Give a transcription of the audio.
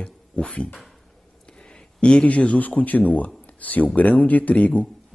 O fim. E ele, Jesus, continua: se o grão de trigo